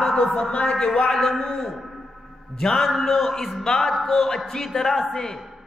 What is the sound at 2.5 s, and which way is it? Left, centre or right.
A man's voice, centre.